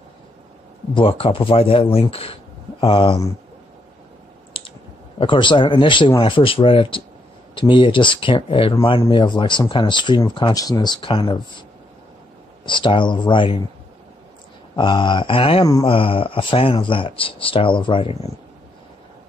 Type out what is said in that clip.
book. I'll provide that link. Of course, initially when I first read it, to me it reminded me of like some kind of stream of consciousness kind of style of writing. And I am a fan of that style of writing. And